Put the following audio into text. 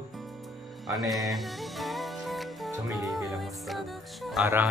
અને જમી લઈએ પેલા મસ્ત. આ રાહ.